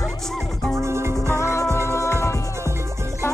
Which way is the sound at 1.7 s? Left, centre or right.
Right.